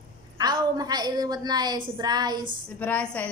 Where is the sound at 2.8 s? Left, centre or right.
Centre.